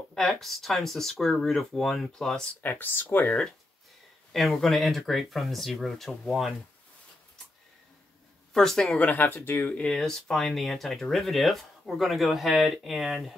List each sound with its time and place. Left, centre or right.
0.1 s speech: centre
2.6 s speech: left
4.3 s speech: centre
8.5 s speech: centre
9.2 s speech: left
9.7 s speech: centre